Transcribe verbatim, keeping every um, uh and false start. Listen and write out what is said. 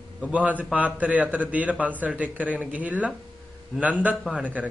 ඔබ වහන්සේ පාත්‍රය අතට දීලා පන්සලට එක් කරගෙන ගිහිල්ලා නන්දත් මහාන.